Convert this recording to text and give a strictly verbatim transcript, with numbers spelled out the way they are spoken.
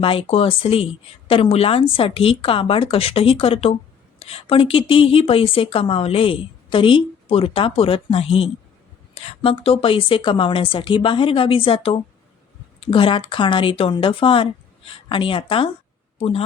बायको असली तर मुलांसाठी काबाड कष्टही करतो, पण कितीही पैसे कमावले तरी पुरता पुरत नाही. मग तो पैसे कमावण्यासाठी बाहेरगावी जातो. घरात खाणारी तोंडं फार. आणि आता पुन्हा.